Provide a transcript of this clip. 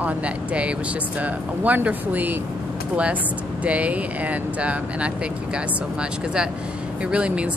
On that day. It was just a wonderfully blessed day, and I thank you guys so much, because that it really means